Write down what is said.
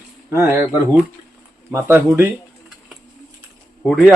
হ্যাঁ, একবার হুড, মাথায় হুডি হুডি।